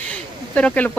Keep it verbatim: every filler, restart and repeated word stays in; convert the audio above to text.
Espero que lo